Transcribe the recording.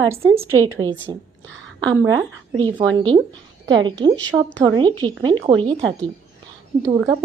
Straight হয়েছে। আমরা rebonding, keratin সব ধরনের ট্রিটমেন্ট করিয়ে থাকি। দুর্গা।